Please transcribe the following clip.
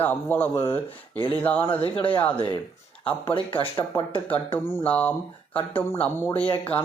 அவ்வளவு எளிதானது கிடையாது. அப்படி கஷ்டப்பட்டு கட்டும் நம்முடைய.